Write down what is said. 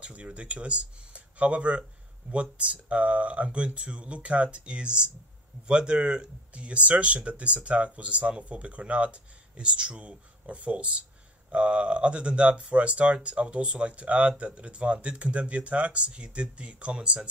Utterly ridiculous. However, what I'm going to look at is whether the assertion that this attack was Islamophobic or not is true or false. Other than that, before I start, I would also like to add that Ridvan did condemn the attacks. He did the common sense